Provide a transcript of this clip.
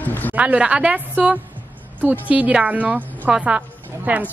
Allora, adesso tutti diranno cosa pensano.